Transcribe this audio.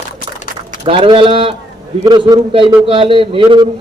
दारव्याला दिग्रसवरून काही लोक आले, नेरवरून.